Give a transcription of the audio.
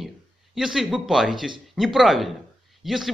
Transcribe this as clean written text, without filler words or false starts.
Если вы паритесь неправильно. Если